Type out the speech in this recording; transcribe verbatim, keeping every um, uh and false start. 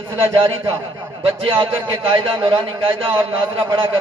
सिलसिला जारी था। बच्चे आकर के कायदा, नूरानी कायदा और नाजरा पढ़ा।